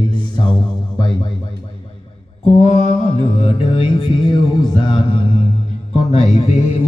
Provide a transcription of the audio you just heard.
6 7. Qua nửa đời phiêu dạt, con này về.